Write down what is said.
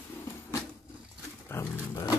Bam,